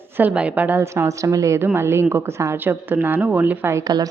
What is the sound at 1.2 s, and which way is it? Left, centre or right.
Speech, right.